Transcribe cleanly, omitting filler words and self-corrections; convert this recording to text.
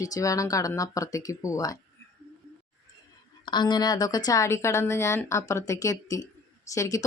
വേണം കടന്നപ്പുറത്തേക്ക് പോവാൻ. അങ്ങനെ അതൊക്കെ ചാടി കടന്ന് ഞാൻ അപ്പുറത്തേക്ക് എത്തി. ശരിക്കും.